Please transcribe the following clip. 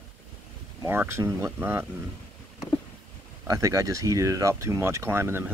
Marks and whatnot, and I think I just heated it up too much climbing them